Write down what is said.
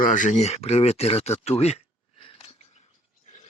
Вражені привити рататуй.